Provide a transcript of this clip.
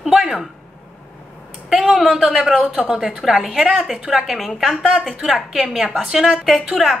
Bueno, tengo un montón de productos con textura ligera, textura que me encanta, textura que me apasiona, textura